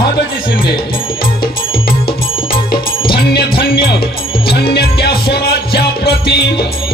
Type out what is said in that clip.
महादजी शिंदे. धन्य धन्य धन्य त्या स्वराज्याप्रती.